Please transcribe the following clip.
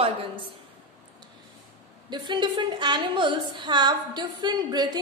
Organs. Different different animals have different breathing.